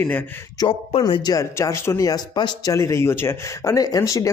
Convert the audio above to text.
54,400ની આસપાસ ચાલી રહ્યો છે અને એનસીડેક્સ.